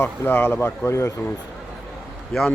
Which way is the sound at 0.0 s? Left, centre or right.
Left.